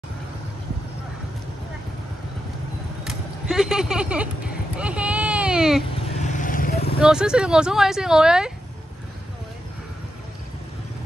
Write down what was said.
Ngồi xuống, ngồi xuống đây, ngồi đấy.